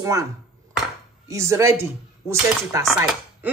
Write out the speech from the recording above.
One is ready. We'll set it aside.